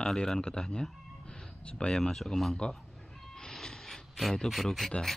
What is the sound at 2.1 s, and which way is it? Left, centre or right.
Speech, centre.